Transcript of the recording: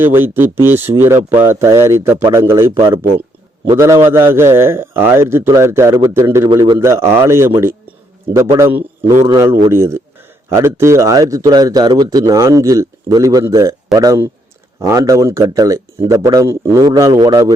வைத்து PS Veerappa தயாரித்த படங்களை பார்ப்போம். முதலாவதாக 1962 வெளிவந்த ஆலயமணி. இந்த படம் 100 நாள் ஓடியது. அடுத்து 1964 வெளிவந்த படம் ஆண்டவன் கட்டளை. இந்த படம் 100 நாள் ஓடாவிட்டாலும்.